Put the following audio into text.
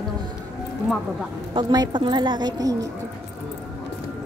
Bumababa. Pag may panglalaki, pahingi ko.